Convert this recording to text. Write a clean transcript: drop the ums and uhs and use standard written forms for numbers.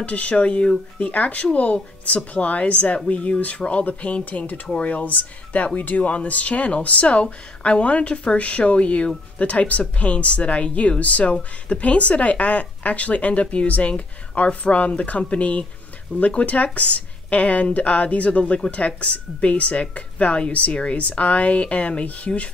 To show you the actual supplies that we use for all the painting tutorials that we do on this channel. So I wanted to first show you the types of paints that I use. So the paints that I actually end up using are from the company Liquitex, and these are the Liquitex Basic Value Series. I am a huge